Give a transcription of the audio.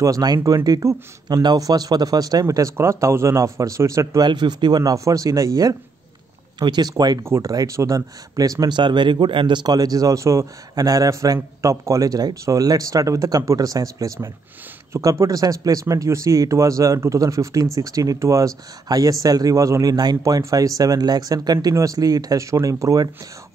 Was 922, and now for the first time it has crossed 1000 offers. So it's a 1251 offers in a year, which is quite good, right? So then placements are very good, and this college is also an NIRF ranked top college, right? So let's start with the computer science placement. So computer science placement, you see it was 2015-16, it was highest salary was only 9.57 lakhs, and continuously it has shown improvement.